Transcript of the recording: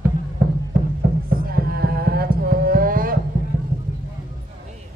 สาธุ